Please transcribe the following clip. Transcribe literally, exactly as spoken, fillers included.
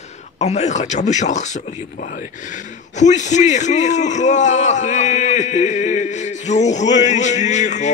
Amerikaca bir şarkı söyleyeyim bari.